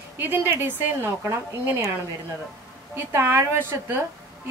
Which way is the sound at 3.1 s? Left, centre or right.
Right.